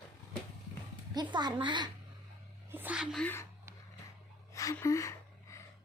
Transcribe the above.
พิศาจมา พิศาจมา พิศาจมา